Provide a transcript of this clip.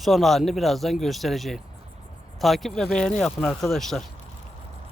Son halini birazdan göstereceğim. Takip ve beğeni yapın arkadaşlar.